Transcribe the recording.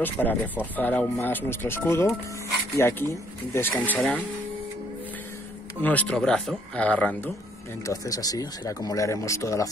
Para reforzar aún más nuestro escudo, y aquí descansará nuestro brazo agarrando. Entonces así será como le haremos toda la